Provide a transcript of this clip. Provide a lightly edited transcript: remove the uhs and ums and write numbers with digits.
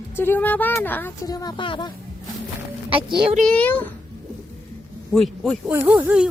จิวดิวมาบ้านเหรอจิวดิวมาป่าปะ ไอจิวดิว อุ้ยอุ้ยอุ้ยอุ้ยอุ้ย